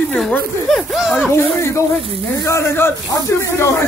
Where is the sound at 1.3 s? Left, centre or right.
Left.